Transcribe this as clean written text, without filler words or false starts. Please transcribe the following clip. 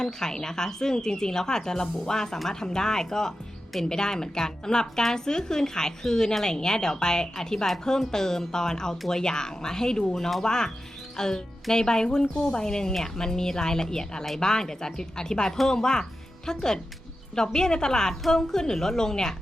อนไขนะคะ ซึ่งจริงๆแล้วเขาอาจจะระบุว่าสามารถทำได้ก็เป็นไปได้เหมือนกันสำหรับการซื้อคืนขายคืนอะไรอย่างเงี้ยเดี๋ยวไปอธิบายเพิ่มเติมตอนเอาตัวอย่างมาให้ดูเนาะว่า ในใบหุ้นกู้ใบหนึ่งเนี่ยมันมีรายละเอียดอะไรบ้างเดี๋ยวจะอธิบายเพิ่มว่าถ้าเกิดดอกเบี้ยในตลาดเพิ่มขึ้นหรือลดลงเนี่ย